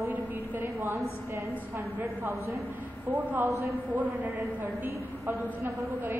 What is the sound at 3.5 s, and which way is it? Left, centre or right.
Speech, right.